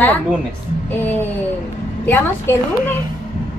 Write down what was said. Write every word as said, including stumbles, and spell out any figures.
El lunes. Eh, digamos que el lunes.